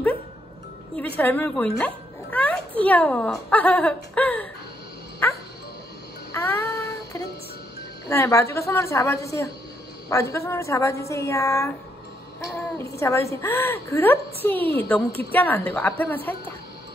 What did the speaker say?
입에? 입에 잘 물고 있네? 아, 귀여워. 아, 그렇지. 그 다음에 마주가 손으로 잡아주세요. 마주가 손으로 잡아주세요. 이렇게 잡아주세요. 그렇지. 너무 깊게 하면 안 되고 앞에만 살짝.